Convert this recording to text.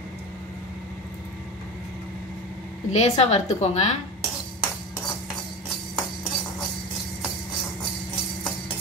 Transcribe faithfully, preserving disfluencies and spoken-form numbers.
லேசாக வறுத்துக்கோங்க.